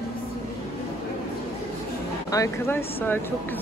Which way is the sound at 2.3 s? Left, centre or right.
Centre.